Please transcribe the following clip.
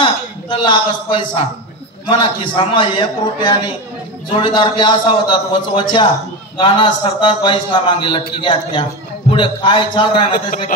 तर लागस पैसा. मना खिसामा 1 रुपयानी. जोडीदार बी असा होतात वचवच्या गाणा सरतात बाईस ना मागे लटकी घ्या त्या पुढे काय चाल राहणार त्यासले.